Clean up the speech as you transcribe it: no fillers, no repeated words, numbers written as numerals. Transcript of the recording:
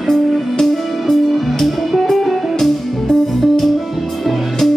(no speech)